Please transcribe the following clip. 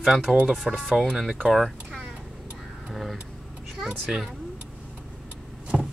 Vent holder for the phone in the car. As you can see.